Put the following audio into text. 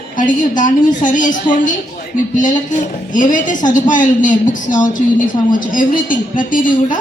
అడిగి దాన్ని మీరు సరి చేసుకోండి. మీ పిల్లలకు ఏవైతే సదుపాయాలు ఉన్నాయో, బుక్స్ కావచ్చు, యూనిఫామ్ కావచ్చు, ఎవ్రీథింగ్, ప్రతిదీ కూడా.